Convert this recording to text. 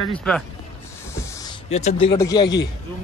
इस पे ये चंडीगढ़ की आएगी।